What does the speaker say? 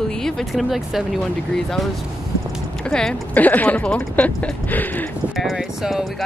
Believe it's gonna be like 71 degrees. I was okay. It's wonderful. All right, so we got.